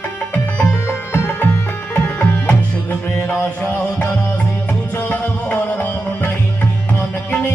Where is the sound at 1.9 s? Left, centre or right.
Left.